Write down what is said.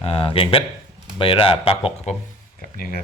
แกงเผ็ดใบราปากปกครับผมครับนี่ก็